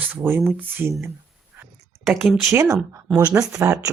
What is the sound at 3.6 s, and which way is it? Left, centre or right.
Speech, right.